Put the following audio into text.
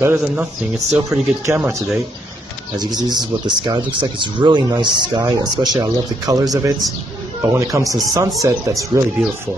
Better than nothing. It's still a pretty good camera today. As you can see, this is what the sky looks like. It's really nice sky, especially I love the colors of it. But when it comes to sunset, that's really beautiful.